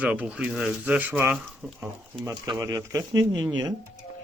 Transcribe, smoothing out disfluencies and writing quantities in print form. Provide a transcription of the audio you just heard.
Opuchlizna już zeszła. O, matka wariatka. Nie, nie, nie.